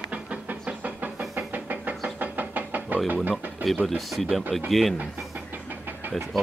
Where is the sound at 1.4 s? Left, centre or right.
Right.